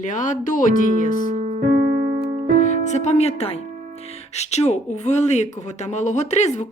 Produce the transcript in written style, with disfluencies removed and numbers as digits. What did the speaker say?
Ля, до дієз. Запам'ятай, що у великого та малого тризвуку